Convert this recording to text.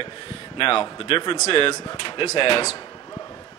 Now, the difference is this has